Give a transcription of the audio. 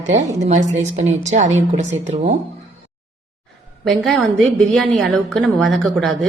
இந்த மாதிரி ஸ்லைஸ் பண்ணி வச்சு அதையும் கூட சேர்த்துருவோம். வெங்காயம் வந்து பிரியாணி அளவுக்கு நம்ம வதக்கக்கூடாது.